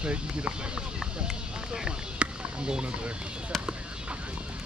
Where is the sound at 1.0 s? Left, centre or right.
Centre.